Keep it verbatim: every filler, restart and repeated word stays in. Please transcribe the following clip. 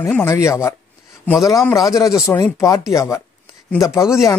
மனைவி ஆவார். முதலாம் ராஜராஜ சோழனின் பாட்டி ஆவார். இந்த பகுதியான.